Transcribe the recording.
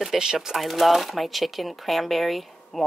The Bishops, I love my chicken cranberry.